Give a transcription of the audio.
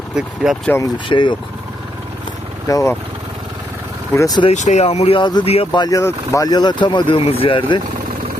Yapacağımız bir şey yok. Devam. Burası da işte yağmur yağdı diye balyalatamadığımız yerde.